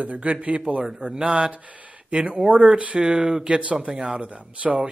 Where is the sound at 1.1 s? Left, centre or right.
Right.